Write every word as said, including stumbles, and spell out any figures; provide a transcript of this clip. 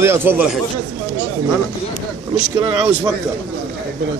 تفضل يا حاج. أنا مشكلة أنا عاوز أفكر. ربنا.